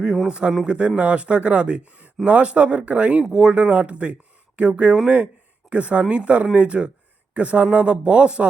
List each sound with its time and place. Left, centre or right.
0.3 s speech: centre